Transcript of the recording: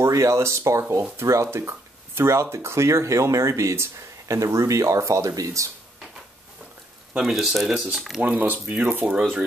Borealis sparkle throughout the clear Hail Mary beads and the ruby Our Father beads. Let me just say, this is one of the most beautiful rosaries.